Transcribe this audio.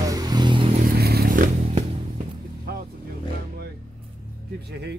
It's part of your family, gives you heat.